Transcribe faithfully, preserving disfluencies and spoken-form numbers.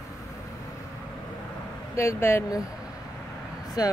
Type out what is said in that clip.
There's been some.